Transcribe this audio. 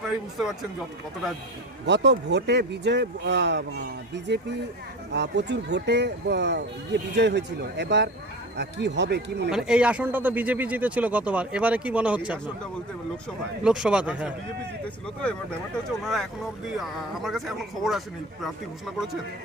আপনারাই বুঝতে পারছেন কতটা। গত ভোটে বিজয় বিজেপি প্রচুর ভোটে ইয়ে বিজয় হয়েছিল, এবার কি হবে কি মনে মানে এই আসনটা তো বিজেপি জিতেছিল গতবার, এবারে কি মনে হচ্ছে আপনার? এই আসনটা বলতে লোকসভায়? লোকসভাতে, হ্যাঁ। বিজেপি জিতেছিল তো। এবার ব্যাপারটা হচ্ছে ওনারা এখনো অবধি আমার কাছে এখনো খবর আসেনি প্রার্থী ঘোষণা করেছেন।